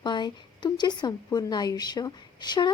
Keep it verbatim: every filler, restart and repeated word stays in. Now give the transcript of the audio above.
उपाय तुमचे संपूर्ण आयुष्य क्षणात.